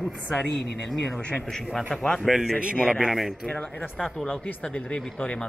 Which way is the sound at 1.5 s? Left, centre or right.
Centre.